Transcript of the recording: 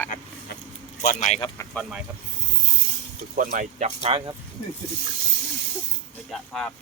หัดควานใหม่ครับ หัดควานใหม่ครับ ฝึกควานใหม่จับช้างครับ เดี๋ยวจะพา